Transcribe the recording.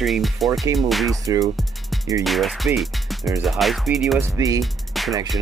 Stream 4K movies through your USB. There's a high-speed USB connection.